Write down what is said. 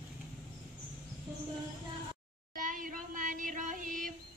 Bismillahirrahmanirrahim.